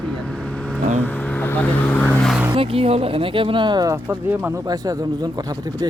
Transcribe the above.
মানে কি হ'ল, এনেকৈ মানে ৰাস্তাত যি মানুহ পাইছোঁ এজন দুজন কথা পাতি পাতি।